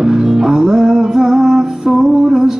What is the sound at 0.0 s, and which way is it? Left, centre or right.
Music, right.